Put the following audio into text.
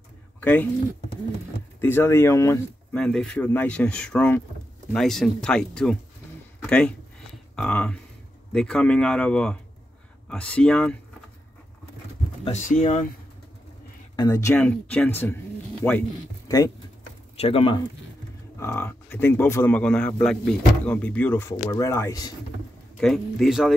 Okay, these are the young ones. Man, they feel nice and strong, nice and tight too. Okay, they coming out of a Cyan, and a Jensen white. Okay, check them out. I think both of them are gonna have black beak. They're gonna be beautiful with red eyes. Okay, these are the